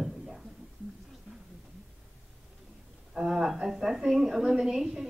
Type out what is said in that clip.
Them down. Assessing elimination.